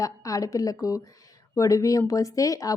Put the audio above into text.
ఆడపిల్లకు ఒడిబియ్యం పోస్తే ఆ.